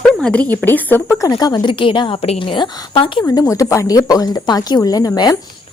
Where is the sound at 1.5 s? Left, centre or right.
Left.